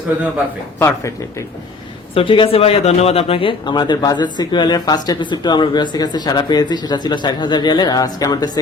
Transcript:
করার জন্য perfect. Perfectly ঠিক। তো ঠিক আছে ভাইয়া, ধন্যবাদ আপনাকে। আমাদের বাজেট সিকিউয়ালের ফার্স্ট এপিসোডটা আমরা ভিউয়ার্সের কাছে সারা পেয়েছি, সেটা ছিল 60,000 রিয়ালের। আর আজকে আমাদের।